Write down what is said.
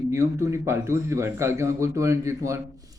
নিয়ম তো উনি পাল্টেও দিতে পারেন। কালকে আমায় বলতে পারেন যে তোমার